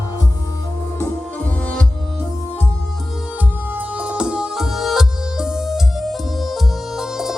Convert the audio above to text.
(no speech)